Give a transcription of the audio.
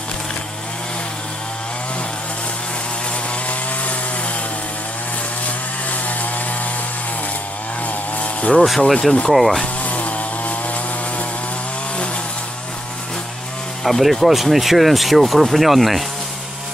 Груша Лотенкова. Абрикос мичуринский укрупненный.